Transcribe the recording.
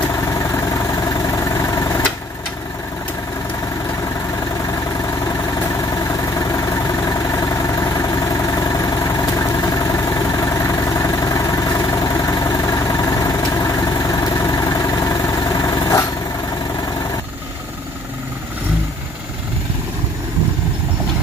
(no speech)